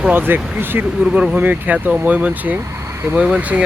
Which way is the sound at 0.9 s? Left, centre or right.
Centre.